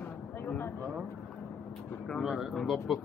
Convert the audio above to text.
نضبط.